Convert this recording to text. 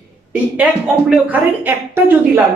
এই এক অম্লীয় ক্ষারের একটা যদি